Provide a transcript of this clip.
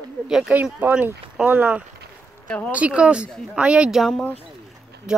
Y acá hay un pony. Hola. Chicos, ahí hay llamas.